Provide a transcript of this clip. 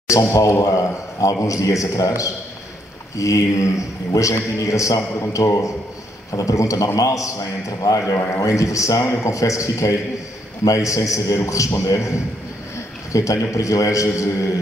São Paulo há alguns dias atrás e o agente de imigração perguntou aquela pergunta normal, se vem em trabalho ou em diversão. Eu confesso que fiquei meio sem saber o que responder, porque eu tenho o privilégio de